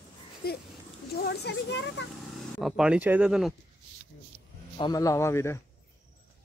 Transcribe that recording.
जोर से भी कह रहा था। हाँ, पानी चाहिए तेनू? आ मैं लावां वीरे।